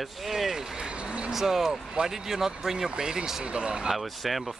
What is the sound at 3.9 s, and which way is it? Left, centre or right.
Speech, centre.